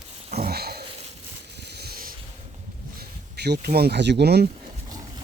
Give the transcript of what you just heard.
비오투만 가지고는.